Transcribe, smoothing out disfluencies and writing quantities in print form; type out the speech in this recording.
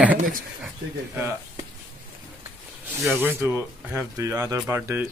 Next. We are going to have the other birthday.